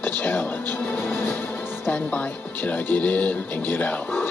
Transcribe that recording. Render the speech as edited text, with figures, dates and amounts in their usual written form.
The challenge. Stand by. Can I get in and get out?